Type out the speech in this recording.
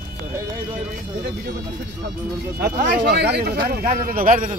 গাড়ি।